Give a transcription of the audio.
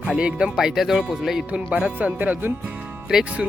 खाली एकदम पायथ्याजवळ पोचलो. इथून बराचसं अंतर अजून ट्रेक सुरू.